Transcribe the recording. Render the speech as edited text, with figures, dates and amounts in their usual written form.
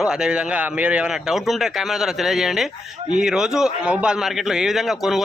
అదేవిధంగా మీరు ఏమైనా డౌట్ ఉంటే కామెంట్ ద్వారా తెలియజేయండి. ఈ రోజు మహబూబాబాద్ మార్కెట్లో ఏ విధంగా కొనుగోలు.